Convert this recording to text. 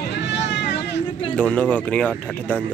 दोनों बकरियां 8-8 दंद।